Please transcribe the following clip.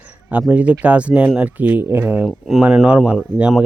আপনি যদি কাজ নেন আর কি, মানে নর্মাল যে আমাকে।